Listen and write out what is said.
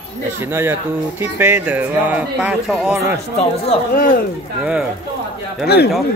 Tam sim no yog tus thib peb ntawm pab choj ob na. Cov no cov.